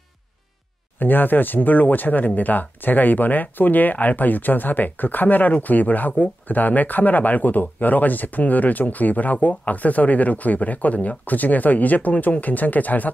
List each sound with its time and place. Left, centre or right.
0.9 s speech: left